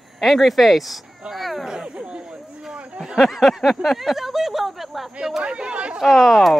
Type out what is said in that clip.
Angry face. There's only a little bit left. Don't worry about it. Oh.